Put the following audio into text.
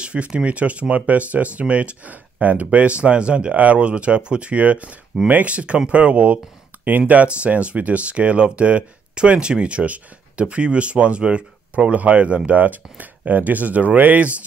50 meters to my best estimate, and the baselines and the arrows which I put here makes it comparable in that sense with the scale of the 20 meters. The previous ones were probably higher than that. And this is the raised